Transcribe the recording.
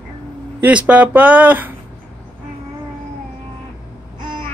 Yes, Papa.